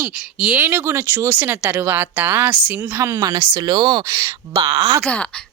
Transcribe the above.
ఏనుగును చూసిన తరువాత సింహం మనసులో బాగా.